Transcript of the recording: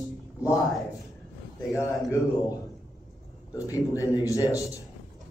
Live. They got on Google. Those people didn't exist.